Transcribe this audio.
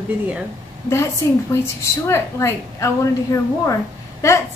Video. That seemed way too short. Like, I wanted to hear more. That's